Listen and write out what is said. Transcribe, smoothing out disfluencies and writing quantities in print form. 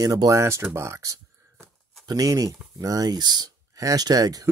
In a blaster box. Panini, nice. Hashtag.